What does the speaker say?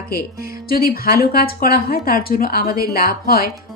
যদি ভালো কাজ করা হয় তার জন্য আমাদের লাভ হয়।